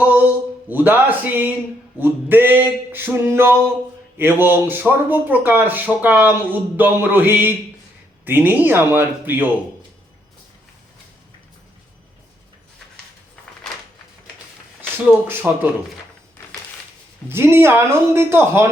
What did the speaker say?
উদাসীন, উদ্বেগ শূন্য এবং সর্বপ্রকার সকাম উদ্যম রহিত, তিনিই আমার প্রিয়। শ্লোক 17। যিনি আনন্দিত হন।